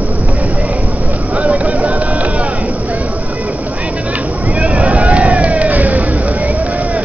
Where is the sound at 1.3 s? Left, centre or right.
Right.